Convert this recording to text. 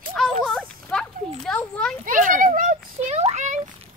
Oh, well, Sparky, no wonder. They had a row too, and.